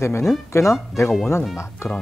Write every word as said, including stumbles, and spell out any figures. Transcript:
되면은 꽤나 내가 원하는 맛, 그런.